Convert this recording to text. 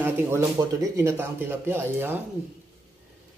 Ating ulam po today, ginataang tilapia. Ayan.